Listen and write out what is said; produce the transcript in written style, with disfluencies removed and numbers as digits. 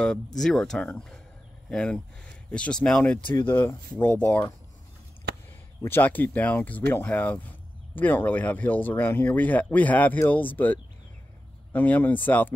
Zero turn, and it's just mounted to the roll bar, which I keep down because we don't really have hills around here. We have hills, but I mean, I'm in South.